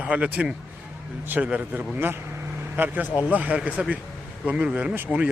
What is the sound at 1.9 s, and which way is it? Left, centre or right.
Vehicle, right.